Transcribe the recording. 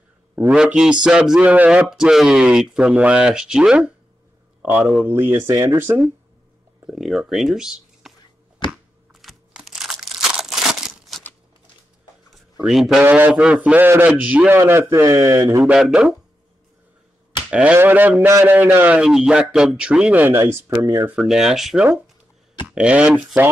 Rookie Sub-Zero update from last year. Auto of Lias Andersson for the New York Rangers. Green parallel for Florida, Jonathan Huberdeau. Out of 999, Yakov Trenin, Ice Premier for Nashville. And